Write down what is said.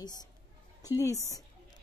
Please.